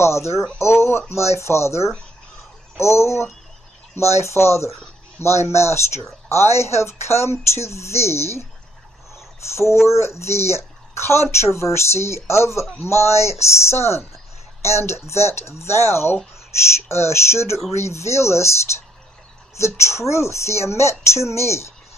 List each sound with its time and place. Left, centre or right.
0.0 s a woman's voice: left
9.1 s a sound: left
9.8 s a woman's voice: left